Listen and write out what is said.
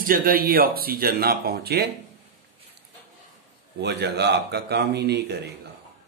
जगह ये ऑक्सीजन ना पहुंचे वह जगह आपका काम ही नहीं करेगा।